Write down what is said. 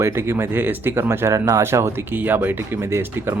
बैठकीमध्ये ST कर्मचाऱ्यांना आशा होती की या बैठकीमध्ये ST कर्मचारी.